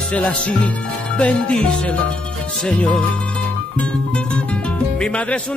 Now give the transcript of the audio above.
Bendícela, sí, bendícela, Señor. Mi madre es un